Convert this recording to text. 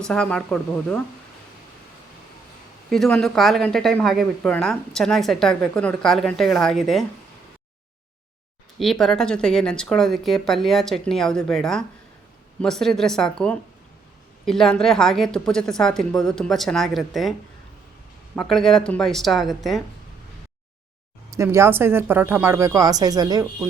ಸಹ ಮಾಡಿಕೊಡ್ಬಹುದು. ಇದು ಒಂದು ಕಾಲು ಗಂಟೆ ಟೈಮ್ ಹಾಗೆ ಬಿಟ್ಬಿಡೋಣ, ಚೆನ್ನಾಗಿ ಸೆಟ್ ಆಗಬೇಕು. ನೋಡಿ, ಕಾಲು ಗಂಟೆಗಳಾಗಿದೆ. ಈ ಪರೋಟ ಜೊತೆಗೆ ನೆಂಚ್ಕೊಳ್ಳೋದಕ್ಕೆ ಪಲ್ಯ, ಚಟ್ನಿ ಯಾವುದು ಬೇಡ, ಮೊಸರಿದ್ರೆ ಸಾಕು. ಇಲ್ಲಾಂದರೆ ಹಾಗೆ ತುಪ್ಪ ಜೊತೆ ಸಹ ತಿನ್ಬೋದು, ತುಂಬ ಚೆನ್ನಾಗಿರುತ್ತೆ. ಮಕ್ಕಳಿಗೆಲ್ಲ ತುಂಬ ಇಷ್ಟ ಆಗುತ್ತೆ. ನಿಮ್ಗೆ ಯಾವ ಸೈಜಲ್ಲಿ ಪರೋಟ ಮಾಡಬೇಕೋ ಆ ಸೈಜಲ್ಲಿ.